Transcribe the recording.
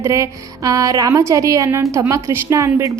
ರಾಮಾಚಾರಿ ಅನ್ನೋ ತಮ್ಮ ಕೃಷ್ಣ ಅಂದ್ಬಿಟ್ಟು.